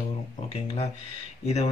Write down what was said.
வரும். ஓகேங்களா? இதை.